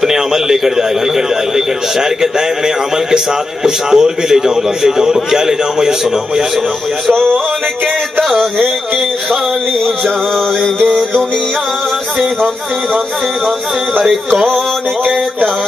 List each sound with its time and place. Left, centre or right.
0.0 s a man's voice: centre
3.6 s a man's voice: centre